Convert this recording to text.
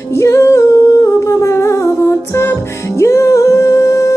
You put my love on top. You.